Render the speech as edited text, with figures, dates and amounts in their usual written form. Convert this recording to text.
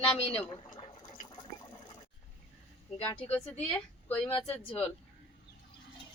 নামিয়ে নেব। গাঁঠি কচু দিয়ে কই মাছের ঝোল।